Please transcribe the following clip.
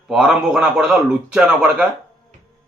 పోరంబోక నా కొడక, లుచ్చా నా కొడక.